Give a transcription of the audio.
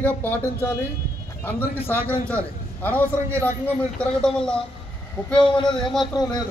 పాటించాలి, అందరికీ సహకరించాలి. అనవసరంగా ఈ రకంగా మీరు తిరగటం వల్ల ఉపయోగం అనేది ఏమాత్రం లేదు.